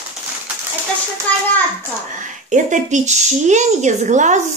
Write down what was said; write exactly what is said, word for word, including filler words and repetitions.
Это шоколадка. Это печенье с глазурью.